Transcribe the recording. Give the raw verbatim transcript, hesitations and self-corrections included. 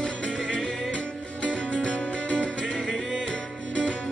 Hey, hey, hey, hey.